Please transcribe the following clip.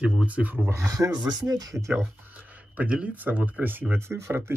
Красивую цифру вам заснять хотел, поделиться. Вот красивая цифра,